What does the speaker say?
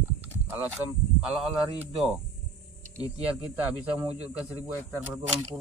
Kalau Allah ridho, ikhtiar kita bisa mewujudkan 1000 hektar perkebunan.